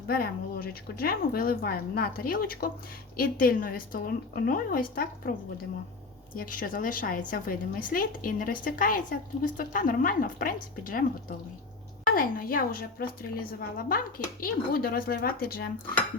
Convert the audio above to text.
Беремо ложечку джему, виливаємо на тарілочку і тильною стороною ось так проводимо. Якщо залишається видимий слід і не розтікається, то густота нормальна, в принципі, джем готовий. Паралельно я вже простерилізувала банки і буду розливати джем.